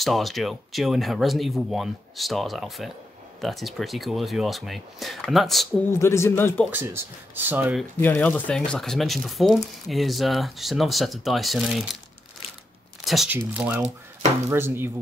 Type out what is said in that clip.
Stars Jill. Jill in her Resident Evil 1 Stars outfit. That is pretty cool if you ask me. And that's all that is in those boxes. So the only other things, like I mentioned before, is just another set of dice in a test tube vial and the Resident Evil